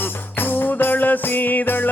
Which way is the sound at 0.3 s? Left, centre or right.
Left.